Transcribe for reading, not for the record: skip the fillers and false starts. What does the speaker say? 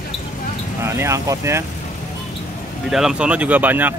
Nah, ini angkotnya. Di dalam sono juga banyak.